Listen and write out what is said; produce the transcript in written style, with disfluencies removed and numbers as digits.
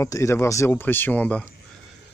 Et d'avoir zéro pression en bas.